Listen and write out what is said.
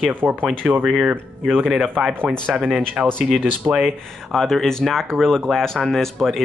4.2 over here. You're looking at a 5.7 inch LCD display. There is not Gorilla Glass on this, but it